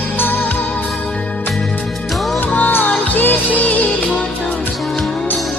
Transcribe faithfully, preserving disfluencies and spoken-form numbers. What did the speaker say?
তোমার চিঠির মতো।